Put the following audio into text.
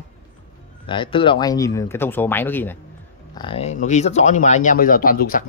Đấy, tự động anh nhìn cái thông số máy nó ghi này. Đấy, nó ghi rất rõ nhưng mà anh em bây giờ toàn dùng sạc.